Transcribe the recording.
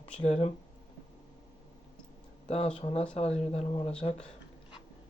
Takipçilerim. Daha sonra sarıcı vidalam olacak.